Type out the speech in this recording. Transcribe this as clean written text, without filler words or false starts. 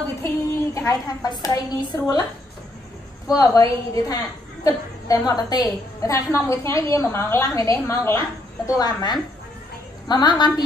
វិធីគេហៅថាបាច់ស្រីងាយស្រួលធ្វើអ្វីគឺថាគិតតែមកតទេគេថាក្នុងមួយថ្ងៃវា1ម៉ោងកន្លះមែនទេ1ម៉ោងកន្លះទទួលបានប្រហែល1ម៉ោងបាន។